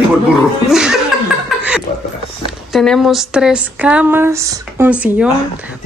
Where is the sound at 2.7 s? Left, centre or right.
Centre.